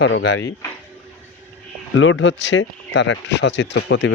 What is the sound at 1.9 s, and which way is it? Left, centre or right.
Speech, left.